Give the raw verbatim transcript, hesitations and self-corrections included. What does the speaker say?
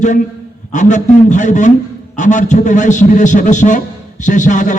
জন আমরা তিন ভাই বোন। আমার ছোট ভাই শিবিরের সদস্য, সে শাহজালাল।